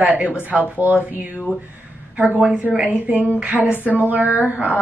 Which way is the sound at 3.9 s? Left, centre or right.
Right.